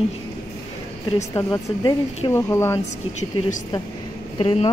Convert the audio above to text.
329 кіло, голландський 413.